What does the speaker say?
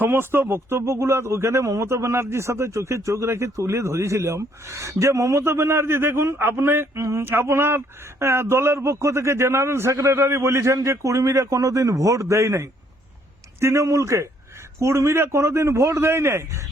সমস্ত বক্তব্যগুলো ওইখানে মমতা ব্যানার্জির সাথে চোখে চোখ রেখে তুলে ধরেছিলাম যে মমতা ব্যানার্জি দেখুন, আপনি আপনার দলের পক্ষ থেকে জেনারেল সেক্রেটারি বলেছেন যে কুড়মিরা কোনোদিন ভোট দেয় নাই তৃণমূলকে, কুড়মিরা কোনোদিন ভোট দেয় নাই।